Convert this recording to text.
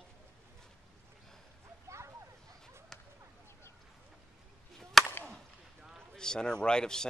Center right of center.